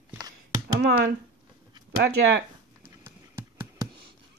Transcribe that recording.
Come on. Blackjack.